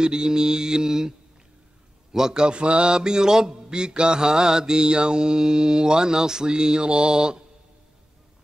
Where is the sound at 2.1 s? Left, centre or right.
Centre.